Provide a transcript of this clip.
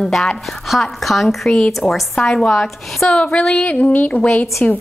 That hot concrete or sidewalk. So a really neat way to